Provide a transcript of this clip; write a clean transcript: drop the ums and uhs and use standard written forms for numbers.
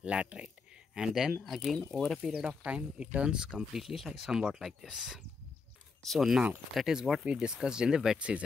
laterite. And then again over a period of time it turns completely like somewhat like this. So now that is what we discussed in the wet season.